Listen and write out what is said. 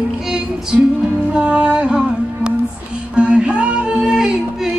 To my heart once I have laid.